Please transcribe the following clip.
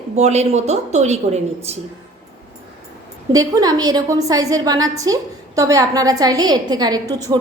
বলের মতো তৈরি করে নিচ্ছি। দেখুন, আমি এরকম সাইজের বানাচ্ছি, তবে আপনারা চাইলে এর থেকে আরেকটু ছোট।